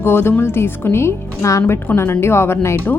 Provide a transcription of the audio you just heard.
గోధుమలు తీసుకుని నానబెట్టుకున్నానండి over night.